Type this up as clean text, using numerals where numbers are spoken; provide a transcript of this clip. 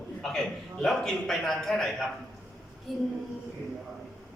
โอเค แล้วกินไปนานแค่ไหนครับ กิน